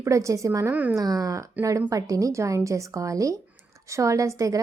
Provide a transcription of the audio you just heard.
ఇప్పుడు వచ్చేసి మనం నడుం పట్టీని జాయిన్ చేసుకోవాలి. షోల్డర్స్ దగ్గర.